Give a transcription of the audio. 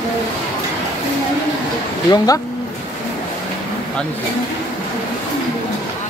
이건가? 아니지.